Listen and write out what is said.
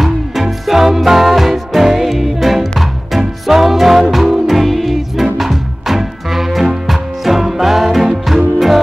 Somebody's baby, someone who needs me, somebody to love.